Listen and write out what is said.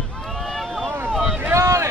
Get on it!